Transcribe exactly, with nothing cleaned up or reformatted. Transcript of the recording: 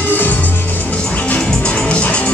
(no speech)